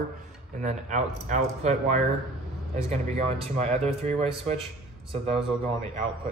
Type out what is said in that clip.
And then output wire is going to be going to my other three-way switch. So those will go on the output.